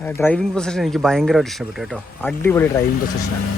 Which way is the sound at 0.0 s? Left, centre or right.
Centre.